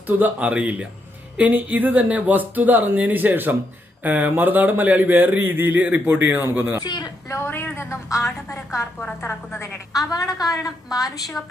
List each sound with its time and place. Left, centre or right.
0.2 s speech: centre; by 6.8 s right
6.8 s a woman's voice: left
7.3 s a woman's voice: left
7.9 s a woman's voice: left
9.2 s a woman's voice: left
9.9 s a woman's voice: left